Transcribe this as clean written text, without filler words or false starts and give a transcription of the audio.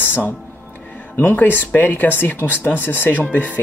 Nunca espere que as circunstâncias sejam perfeitas.